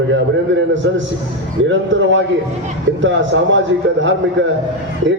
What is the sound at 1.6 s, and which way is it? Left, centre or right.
A man's voice, right.